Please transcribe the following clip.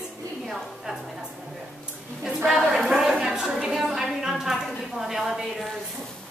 You know, that's my husband over there. It's rather annoying, I'm sure, to him. I mean, I'm talking to people in elevators.